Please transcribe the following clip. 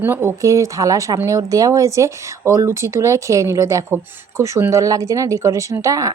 ওকে থালা সামনে ওর দেওয়া হয়েছে, ও লুচি তুলে খেয়ে নিল। দেখো খুব সুন্দর লাগছে না ডেকোরেশনটা?